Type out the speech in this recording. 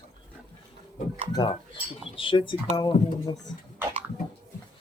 Так, що тут ще цікавого у нас?